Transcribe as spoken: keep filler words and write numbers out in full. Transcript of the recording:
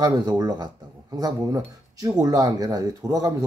올라갔다고. 항상 보면은 쭉 올라간 게 아니라 돌아가면서.